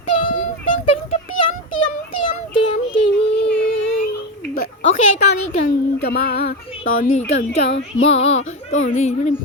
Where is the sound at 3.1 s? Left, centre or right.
Left.